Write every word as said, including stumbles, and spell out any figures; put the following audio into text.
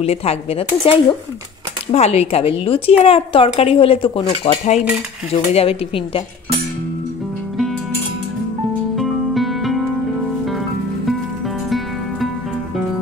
থাকবে না। তো যাই হোক, ভালোই খাবে। লুচি আর তরকারি হলে তো কোনো কথাই নেই, জমে যাবে টিফিনটা।